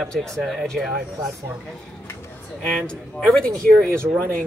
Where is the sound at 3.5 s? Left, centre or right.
Right.